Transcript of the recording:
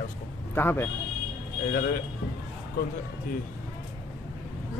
उसको। कहाँ पे? इधर कौन सा थी?